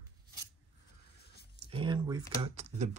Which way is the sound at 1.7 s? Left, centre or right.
Centre.